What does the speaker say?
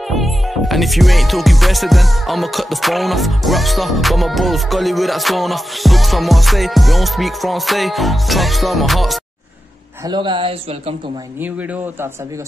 And if you ain't talking better, then I'ma cut the phone off. Rapstar, but my bros gully with that zone off. Books from Marseille, we don't speak Francais. Trap star, my heart's. Hello guys, welcome to my new video. तो आप सभी का